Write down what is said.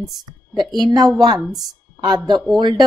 The inner ones are the older.